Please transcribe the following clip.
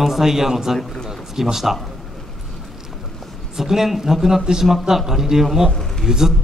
サイヤーの座につきました。昨年亡くなってしまったガリレオも譲っ